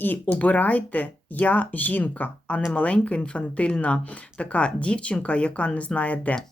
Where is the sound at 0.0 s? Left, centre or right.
Left.